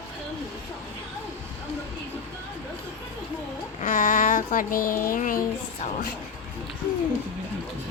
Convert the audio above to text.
คนนี้ให้2